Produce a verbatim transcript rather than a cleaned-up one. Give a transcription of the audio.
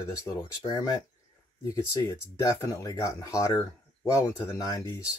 This little experiment, you can see it's definitely gotten hotter, well into the nineties.